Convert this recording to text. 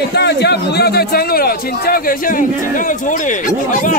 大家不要再争论了，请交给现场警方的处理，好不好？